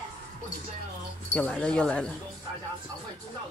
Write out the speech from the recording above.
又来了，又来了。